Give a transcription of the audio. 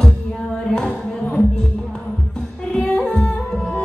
เดียวรักเธอคนเดียว รักเธ